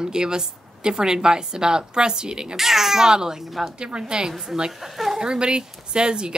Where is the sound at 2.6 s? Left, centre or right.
Centre.